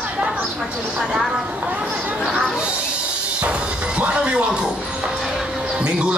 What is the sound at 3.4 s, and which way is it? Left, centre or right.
Music, right.